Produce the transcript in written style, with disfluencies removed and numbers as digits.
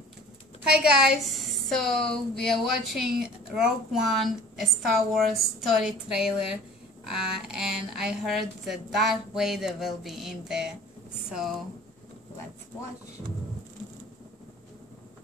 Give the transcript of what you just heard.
Hi guys, so we are watching Rogue One, a Star Wars story trailer, and I heard that Darth Vader will be in there, so let's watch.